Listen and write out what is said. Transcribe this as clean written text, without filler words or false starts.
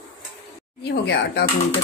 ये हो गया आटा गूंद के।